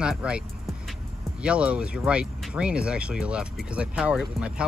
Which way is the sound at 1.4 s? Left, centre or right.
Centre.